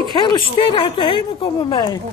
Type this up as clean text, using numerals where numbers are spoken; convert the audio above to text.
Hele sterren uit de hemel komen mij.